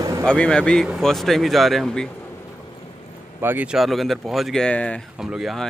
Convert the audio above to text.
अभी मैं भी फर्स्ट टाइम ही जा रहे हैं हम भी। बाकी चार लोग अंदर पहुंच गए हैं, हम लोग यहाँ।